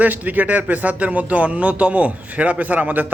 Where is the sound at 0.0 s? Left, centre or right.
Right.